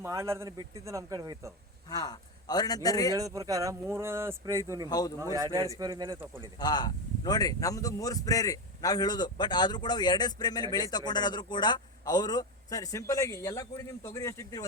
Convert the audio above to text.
ಮಾಡ್ಲಾರ್ದನೆ ಬಿಟ್ಟಿದ್ದು ನಮ್ಮ ಕಡೆ ಹೋಯ್ತದ. ಅವ್ರೇನಂತಾರ್ರಿ? ನೀವು ಹೇಳಿದ ಪ್ರಕಾರ ಮೂರು ಸ್ಪ್ರೇ ಇದ್ದು ನಿಮ್ಮ. ಹೌದು, ಮೂರು spray ರೀ. ಸ್ಪ್ರೇ ಮೇಲೆ ತಕೊಂಡಿದೆ. ನೋಡ್ರಿ, ನಮ್ದು ಮೂರ್ ಸ್ಪ್ರೇ ರೀ ನಾವ್ ಹೇಳೋದು. ಬಟ್ ಆದ್ರೂ ಕೂಡ ಅವ್ರು ಎರಡೇ ಸ್ಪ್ರೇ ಮೇಲೆ ಬೆಳೆ ತಕೊಂಡಾದ್ರೂ ಕೂಡ ಅವರು ಸರ್ ಸಿಂಪಲ್ ಆಗಿ ಎಲ್ಲ ಕೂಡಿ ನಿಮ್ ತೊಗರಿ ಎಷ್ಟು ಸಿಗ್ತೀರಿ?